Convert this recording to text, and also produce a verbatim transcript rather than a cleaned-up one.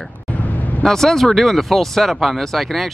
Now, since we're doing the full setup on this, I can actually